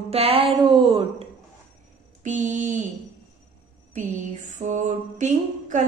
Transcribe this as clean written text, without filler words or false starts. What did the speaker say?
Parrot. P. P for pink.